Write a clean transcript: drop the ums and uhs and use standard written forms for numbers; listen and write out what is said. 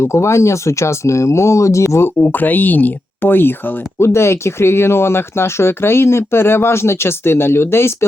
Спілкування сучасної молоді в Україні. Поїхали. У деяких регіонах нашої країни переважна частина людей.